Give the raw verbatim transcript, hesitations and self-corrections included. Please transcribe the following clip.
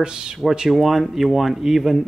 What you want, you want even